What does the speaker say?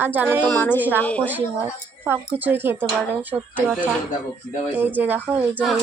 আর জানো তো মানুষ রাক্ষসী হয়, সব কিছুই খেতে পারে, সত্যি কথা। এই যে দেখো, এই যে।